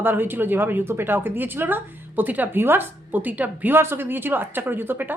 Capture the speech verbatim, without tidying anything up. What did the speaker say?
হয়েছিল, যেভাবে জুতো পেটা ওকে দিয়েছিল না, প্রতিটা ভিউয়ার্স প্রতিটা ভিউয়ার্স ওকে দিয়েছিল আচ্ছা করে জুতো পেটা।